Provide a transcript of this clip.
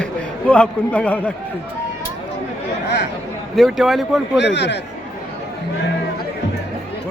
हो, हाकून बघावं लागते. देवटेवाली कोण कोण आहे?